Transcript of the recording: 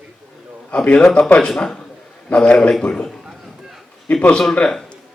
அப்படி ஏதாவது தப்பாச்சுன்னா நான் வேற வேலைக்கு போயிடுவேன். இப்போ சொல்கிறேன்.